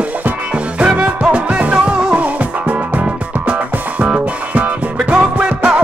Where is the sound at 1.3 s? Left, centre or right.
Right.